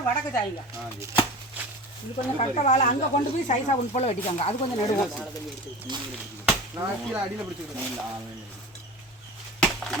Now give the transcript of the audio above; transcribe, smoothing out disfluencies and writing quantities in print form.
வடக்கு சாய்ங்க. இது கொஞ்சம் கட்டை வாழை அங்கே கொண்டு போய் சைஸாக ஒன்று போல வெட்டிக்காங்க. அது கொஞ்சம் நடுவோம். நான் கீழே அடியில பிடிச்சிக்கிறேன்.